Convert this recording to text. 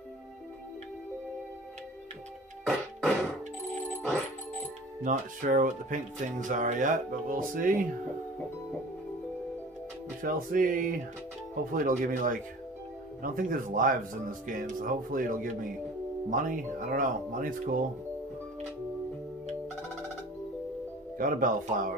Not sure what the pink things are yet, but we'll see. We shall see. Hopefully it'll give me, like, I don't think there's lives in this game, so hopefully it'll give me money. I don't know. Money's cool. Got a bellflower.